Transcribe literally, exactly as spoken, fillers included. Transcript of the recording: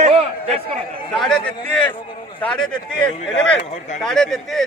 साडे तेहतीस, साडे तेहतीस, साडे तेहतीस.